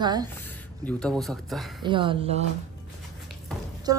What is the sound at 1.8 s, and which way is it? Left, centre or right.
Speech, centre.